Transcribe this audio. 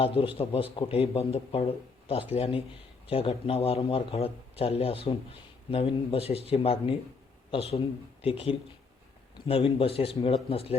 नादुरुस्त बस कुठेही बंद पडत असल्याने च्या घटना वारंवार घडत चालल्या असून नवीन बसेसची मागणी असून देखील नवीन बसेस मिळत नसल्या.